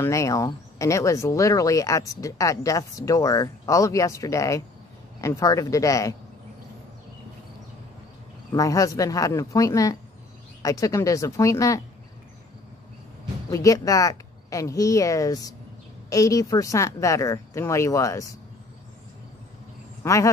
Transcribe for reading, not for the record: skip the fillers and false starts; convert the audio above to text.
Mail, and it was literally at death's door all of yesterday and part of today. My husband had an appointment. I took him to his appointment. We get back, and he is 80% better than what he was. My